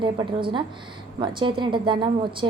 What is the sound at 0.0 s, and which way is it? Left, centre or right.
A woman's voice, centre.